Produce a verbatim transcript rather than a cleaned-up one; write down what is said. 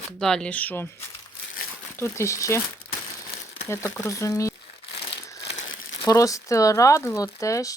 Далі що? Тут іще, я так розумію, простирадло те,